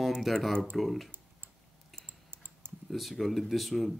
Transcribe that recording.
That I have told. Basically this will